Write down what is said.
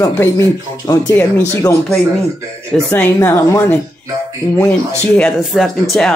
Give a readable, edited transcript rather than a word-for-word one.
Gonna pay me, gonna tell me she gonna pay me the same amount of money when she had a second child.